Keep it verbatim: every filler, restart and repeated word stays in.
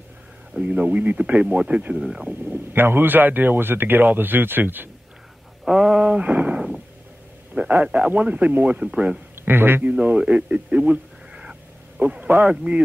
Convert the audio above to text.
You know, we need to pay more attention to them. Now, whose idea was it to get all the zoot suits? Uh, I, I want to say Morris and Prince, mm-hmm. but, you know, it, it, it was, as far as me.